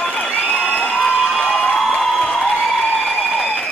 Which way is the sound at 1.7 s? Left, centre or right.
Centre.